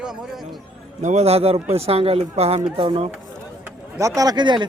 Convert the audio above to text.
90,000 रुपये सांगायले. पहा मित्रांनो, दाताला कधी आले?